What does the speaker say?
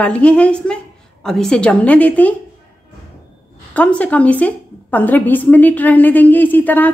डालिए हैं इसमें। अब इसे जमने देते हैं, कम से कम इसे 15-20 मिनट रहने देंगे इसी तरह।